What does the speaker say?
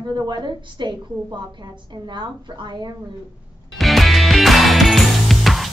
For the weather, stay cool, Bobcats. And now for I Am Root.